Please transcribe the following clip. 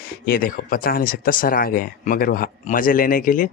ये देखो, पता नहीं सकता सर आ गए हैं, मगर वह मज़े लेने के लिए।